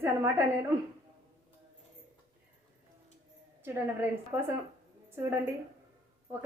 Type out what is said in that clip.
అనమాట నేను. చూడండి ఫ్రెండ్స్, కోసం చూడండి. ఒక.